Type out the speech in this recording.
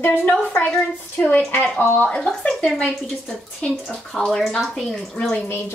There's no fragrance to it at all. It looks like there might be just a tint of color, nothing really major.